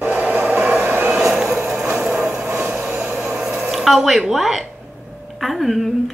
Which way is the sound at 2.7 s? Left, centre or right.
Right.